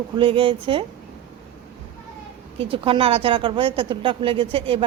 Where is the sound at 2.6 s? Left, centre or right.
Centre.